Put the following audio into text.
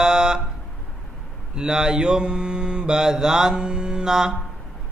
লায়ুমবাযান্না।